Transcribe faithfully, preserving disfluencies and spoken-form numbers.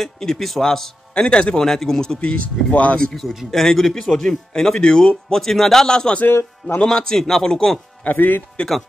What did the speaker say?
he dey piss for house. Anytime he sleep for night, he go must to piss for house. He dey piss for dream. Eh, he go dey piss for dream and he no fit dey hold. But if na that last one say na normal thing, na follow come, I fit take am.